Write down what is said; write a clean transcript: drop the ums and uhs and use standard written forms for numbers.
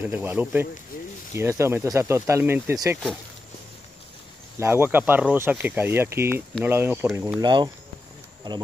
De Guadalupe, y en este momento está totalmente seco. La agua caparrosa que caía aquí no la vemos por ningún lado. A lo